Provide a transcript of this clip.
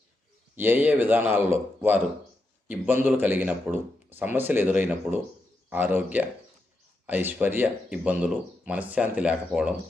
ఏ ఏ విధానాలలో వారు ఇబ్బందులు కలిగినప్పుడు, సమస్యలు ఎదురైనప్పుడు, ఆరోగ్య ఐశ్వర్య ఇబ్బందులు, మనశ్శాంతి లేకపోవడం.